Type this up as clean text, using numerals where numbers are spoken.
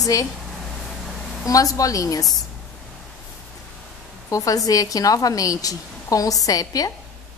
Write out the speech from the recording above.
Fazer umas bolinhas. Vou fazer aqui novamente com o sépia.